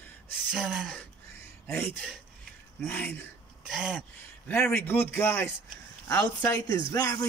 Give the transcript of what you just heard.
7, 8, 9, 10. Very good, guys. Outside is very